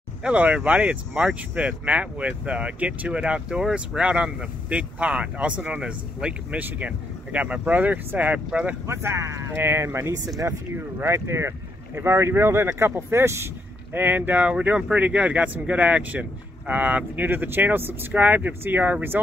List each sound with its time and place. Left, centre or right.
0.2 s speech: centre
8.8 s speech: right
9.6 s speech: right
13.9 s speech: right